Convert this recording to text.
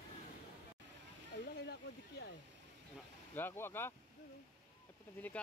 Ang laki na ako dikya eh. Gakakuha ka? Ay, puta, delika.